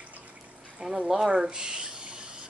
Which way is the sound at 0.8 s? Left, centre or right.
Centre.